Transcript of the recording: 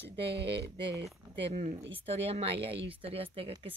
De historia maya y historia azteca que